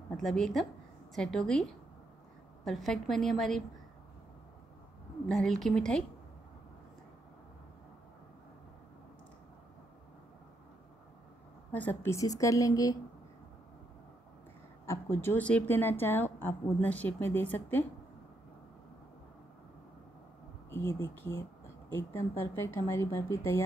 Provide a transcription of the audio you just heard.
मतलब ये एकदम सेट हो गई, परफेक्ट बनी हमारी नारियल की मिठाई। बस अब पीसेस कर लेंगे। आपको जो शेप देना चाहो आप उतना शेप में दे सकते हैं। ये देखिए एकदम परफेक्ट हमारी बर्फ़ी तैयार।